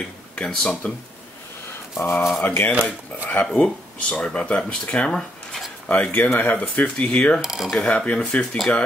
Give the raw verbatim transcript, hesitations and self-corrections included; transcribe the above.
Against something. Uh, again, I have, oop, sorry about that, Mister Camera. Uh, again, I have the fifty here. Don't get happy on the fifty, guys.